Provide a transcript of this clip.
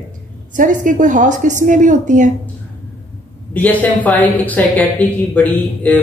Sir, इसकी कोई खास किस्में भी होती हैं? DSM-5 एक साइकेट्री की बड़ी